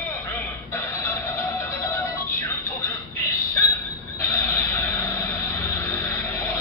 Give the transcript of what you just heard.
拾得一戦。